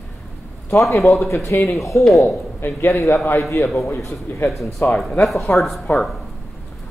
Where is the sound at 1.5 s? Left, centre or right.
Left.